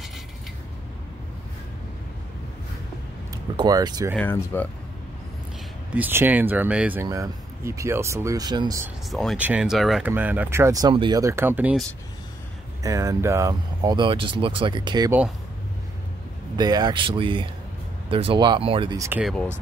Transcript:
Requires two hands, but these chains are amazing, man. EPL Solutions, it's the only chains I recommend. I've tried some of the other companies, and although it just looks like a cable, they actually, there's a lot more to these cables.